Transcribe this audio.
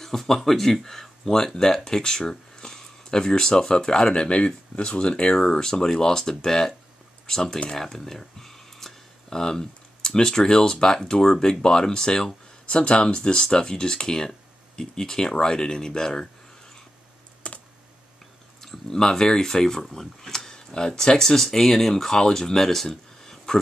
Why would you want that picture of yourself up there? I don't know. Maybe this was an error or somebody lost a bet or something happened there. Mr. Hill's backdoor big bottom sale. Sometimes this stuff you just can't, you can't write it any better. My very favorite one. Texas A&M College of Medicine.